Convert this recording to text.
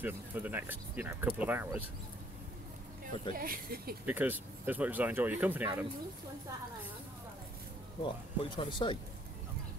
Them for the next, couple of hours. Okay. Because as much as I enjoy your company, Adam. What? What are you trying to say?